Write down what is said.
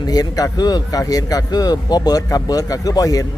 เห็นก็คือบ่เบิดกับเบิดก็คือบ่เห็น